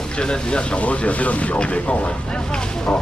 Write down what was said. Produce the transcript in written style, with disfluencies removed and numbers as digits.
煎的真正上好食，这个毋是乌白讲的。哦。